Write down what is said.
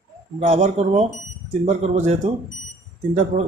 আমরা আবার করব, তিনবার করব, যেহেতু তিনটা।